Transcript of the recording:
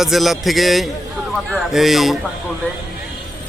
জেলা থেকে এই।